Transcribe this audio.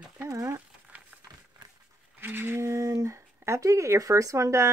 Like that. And then after you get your first one done,